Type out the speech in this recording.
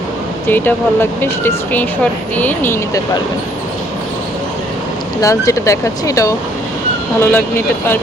যেটা ভালো লাগবে সেটা স্ক্রিনশট দিয়ে নিয়ে নিতে পারবেন। লাস্ট যেটা দেখাচ্ছি এটাও ভালো লাগলে নিতে পারবেন।